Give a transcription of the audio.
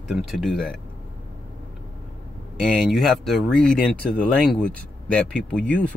Them to do that. And you have to read into the language that people use.